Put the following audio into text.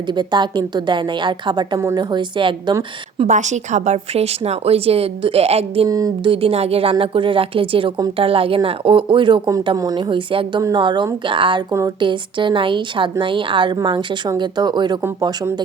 দিবে, তা কিন্তু দেয় নাই। আর খাবারটা মনে হয়েছে একদম বাসি খাবার, ফ্রেশ না। ওই যে একদিন দুই দিন আগে রান্না করে রাখলে যেরকমটা লাগে না, ওই রকমটা মনে হয়েছে। একদম নরম, আর কোনো টেস্ট নাই, স্বাদ নাই। আর মাংসের সঙ্গে তো ওই রকম পশম।